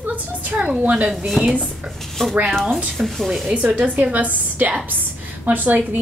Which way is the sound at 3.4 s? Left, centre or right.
Centre.